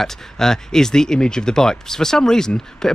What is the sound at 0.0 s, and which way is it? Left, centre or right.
Speech, centre.